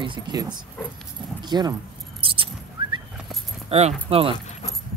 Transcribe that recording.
Crazy kids. Get them. Earl, Lola.